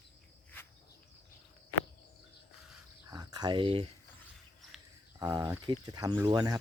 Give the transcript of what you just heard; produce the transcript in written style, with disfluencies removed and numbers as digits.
หากใคร คิดจะทำรั้วนะครับ